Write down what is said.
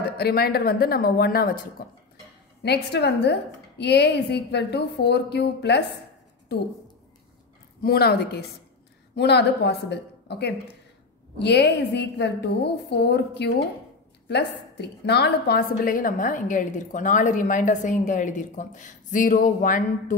Reminder வந்து நம்ம ஒன்னாக வச்சுருக்கோம். நெக்ஸ்ட் வந்து a is equal to 4q plus 2, மூணாவது கேஸ், மூணாவது possible. Okay, a is equal to 4q plus 3. நாலு பாசிபிளையும் நம்ம இங்கே எழுதியிருக்கோம், நாலு ரிமைண்டர்ஸையும் இங்கே எழுதியிருக்கோம். 0, 1, 2.